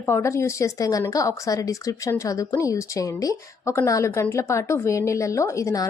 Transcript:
Powder use చేస్తే కనుక ఒకసారి డిస్క్రిప్షన్ చదువుకుని యూజ్ చేయండి. ఒక 4 గంటల పాటు వేడి నీళ్ళల్లో ఇది.